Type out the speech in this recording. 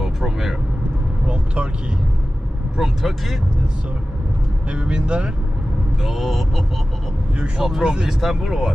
From where? From Turkey. From Turkey? Yes, sir. Have you been there? No. You should Oh, from visit. Istanbul or what?